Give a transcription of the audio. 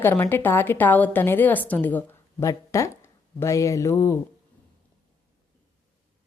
అంటే టాకి టావొత్తు అనేది వస్తుంది. బట్ట బయలు.